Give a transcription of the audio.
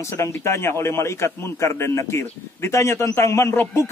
Sedang ditanya oleh malaikat Munkar dan Nakir. Ditanya tentang man rabbuka.